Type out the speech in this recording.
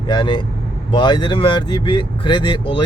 Yani bayilerin verdiği bir kredi olayı.